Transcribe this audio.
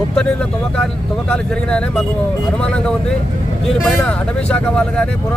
గుప్త నిధుల తవ్వకాలు జరిగినాయని మాకు అనుమానంగా ఉంది. దీనిపైన అటవీ శాఖ వాళ్ళు కానీ పుర